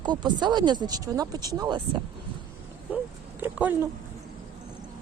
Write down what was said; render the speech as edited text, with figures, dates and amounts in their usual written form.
Такого поселення, значить, вона починалася. Ну, прикольно.